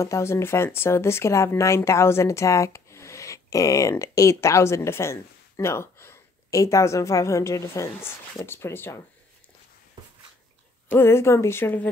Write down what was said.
1,000 defense. So this could have 9,000 attack and 8,000 defense. No, 8,500 defense, which is pretty strong. Oh, this is going to be short of.